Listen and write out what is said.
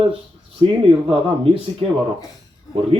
Scene இருந்தால் தான் மியூசிக்கே வரும். ஒரு.